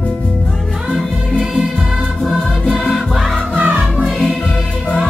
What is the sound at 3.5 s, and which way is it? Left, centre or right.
Music, right.